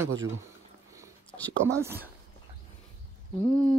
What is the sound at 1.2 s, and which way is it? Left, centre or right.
Whispering, centre.